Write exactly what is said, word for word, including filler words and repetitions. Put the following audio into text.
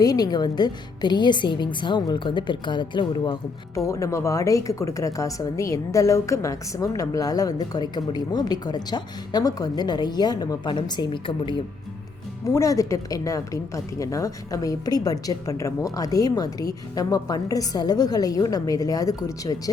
நீங்கள் வந்து பெரிய சேவிங்ஸாக உங்களுக்கு வந்து பிற்காலத்தில் உருவாகும். இப்போது நம்ம வாடகைக்கு கொடுக்குற காசை வந்து எந்த அளவுக்கு மேக்ஸிமம் நம்மளால் வந்து குறைக்க முடியுமோ அப்படி குறைச்சா நமக்கு வந்து நிறையா நம்ம பணம் சேமிக்க முடியும். மூணாவது டிப் என்ன அப்படின்னு பார்த்தீங்கன்னா, நம்ம எப்படி பட்ஜெட் பண்ணுறோமோ அதே மாதிரி நம்ம பண்ணுற செலவுகளையும் நம்ம எதுலையாவது குறித்து வச்சு.